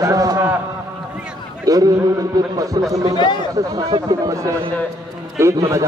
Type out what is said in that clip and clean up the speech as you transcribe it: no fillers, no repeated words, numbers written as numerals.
Area में पश्चिम सिंहभूम का सबसे सशक्त टीमों में से एक माना।